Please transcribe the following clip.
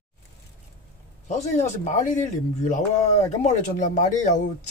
首先有時買呢啲鯰魚柳啊，咁我哋盡量買啲有。